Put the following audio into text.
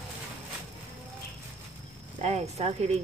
Đây, sau khi đi.